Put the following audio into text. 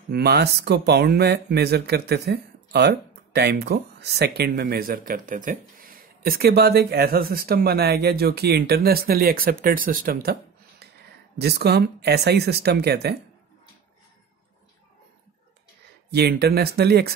मास को पाउंड में मेजर करते थे और टाइम को सेकंड में मेजर करते थे। इसके बाद एक ऐसा सिस्टम बनाया गया जो कि internationally accepted system था, जिसको हम एसआई सिस्टम कहते हैं। ये इंटरनेशनली